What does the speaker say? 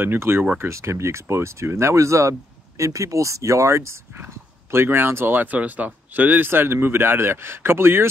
Nuclear workers can be exposed to. And that was in people's yards, playgrounds, all that sort of stuff. So they decided to move it out of there. A couple of years